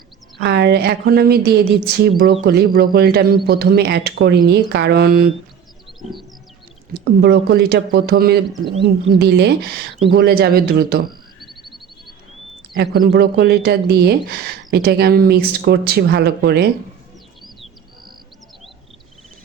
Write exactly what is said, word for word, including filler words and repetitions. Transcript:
আর এখন আমি দিয়ে দিচ্ছি ব্রোকলি। ব্রোকলিটা আমি প্রথমে অ্যাড করিনি, কারণ ব্রোকলিটা প্রথমে দিলে গলে যাবে দ্রুত। এখন ব্রোকলিটা দিয়ে এটাকে আমি মিক্সড করছি ভালো করে।